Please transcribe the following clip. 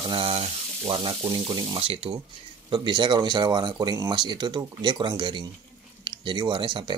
Warna kuning-kuning emas itu. Sebab biasanya kalau misalnya warna kuning emas itu tuh dia kurang garing. Jadi warnanya sampai